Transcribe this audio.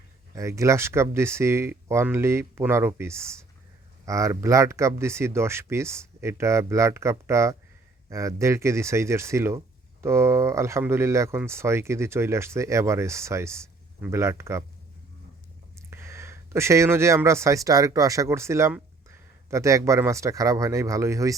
Glass cup দিছি only 15 piece, আর blood carp দিছি 10 piece. এটা ব্লাড কাপটা 1.5 কেজি সাইজের ছিল, তো আলহামদুলিল্লাহ এখন 6 কেজি চলে আসছে average size blood carp. তো সেই অনুযায়ী আমরা সাইজটা আরেকটু আশা করছিলাম, তাতে একবারে মাছটা খারাপ হয় নাই, ভালোই হয়েছে।